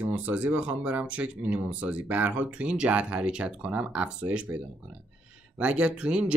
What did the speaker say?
سازی بخوام برم چه مینیموم سازی، به هر حال تو این جهت حرکت کنم افزایش پیدا می‌کنه و اگر تو این.